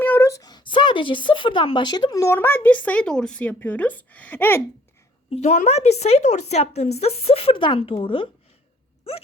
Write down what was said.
Sadece sıfırdan başladım. Normal bir sayı doğrusu yapıyoruz. Evet. Normal bir sayı doğrusu yaptığımızda sıfırdan doğru.